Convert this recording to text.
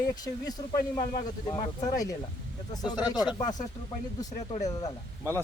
120 रुपयांनी माल मागत होते मागचा राहिलेला, त्याचा सौदा 162 रुपयांनी दुसऱ्या तोड्याचा झाला. मला.